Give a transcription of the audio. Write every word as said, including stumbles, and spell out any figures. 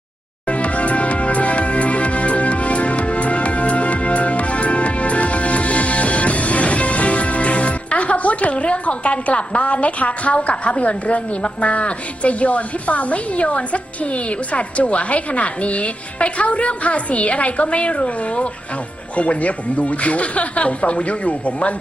อ่ะพอพูดถึงเรื่องของการกลับบ้านนะคะ เข้ากับภาพยนตร์เรื่องนี้มาก ๆ จะโยนพี่ปอไม่โยนสักที อุตส่าห์จั่วให้ขนาดนี้ ไปเข้าเรื่องภาษีอะไรก็ไม่รู้ เอ้าก็วันนี้ผมดูวิทยุ ผมฟังวิทยุอยู่ผมมั่น